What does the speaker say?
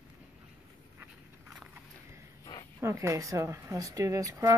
Okay, so let's do this cross.